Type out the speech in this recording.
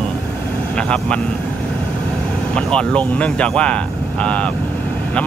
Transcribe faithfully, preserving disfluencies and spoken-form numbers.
นะครับมัน มันอ่อนลงเนื่องจากว่า น้ำ